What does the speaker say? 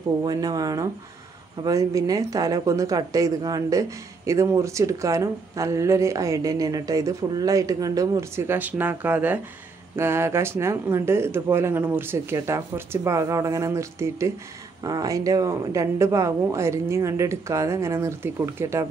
പോവുക തന്നെ വേണം. അപ്പോൾ പിന്നെ തലയൊക്കെ ഒന്ന് കട്ട് ചെയ്ത് കണ്ട് ഇത് മുറിച്ചെടുക്കാനും നല്ലൊരു ഐഡിയ തന്നെയാണ് കേട്ടോ. ഇത് ഫുള്ളായിട്ട് കണ്ട് മുറിച്ച് കഷ്ണാക്കാതെ കഷ്ണം കണ്ട് ഇതുപോലെ അങ്ങോട്ട് മുറിച്ച് വെക്കുക കേട്ടോ. കുറച്ച് ഭാഗം അവിടെ അങ്ങനെ നിർത്തിയിട്ട് അതിന്റെ രണ്ട് ഭാഗവും അരിഞ്ഞ് കണ്ട് എടുക്കാതെ അങ്ങനെ നിർത്തി കൊടുക്കുക കേട്ടോ.